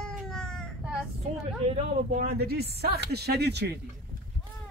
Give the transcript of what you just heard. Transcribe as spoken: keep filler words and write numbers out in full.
صبح اعلام بارندگی سخت شدید شدی.